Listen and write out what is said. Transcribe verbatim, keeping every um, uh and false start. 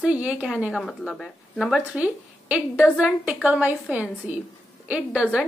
से ये कहने का मतलब है। Number three, it doesn't tickle my fancy. It doesn't.